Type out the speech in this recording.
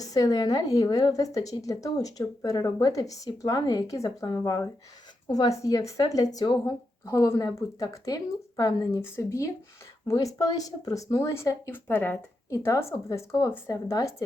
Сили і енергії вистачить для того, щоб переробити всі плани, які запланували. У вас є все для цього. Головне, будьте активні, впевнені в собі, виспалися, проснулися і вперед. І таз обов'язково все вдасться.